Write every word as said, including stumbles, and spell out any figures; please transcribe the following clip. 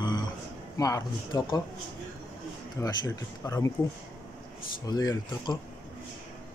معرض الطاقة تبع شركة أرامكو السعودية للطاقة.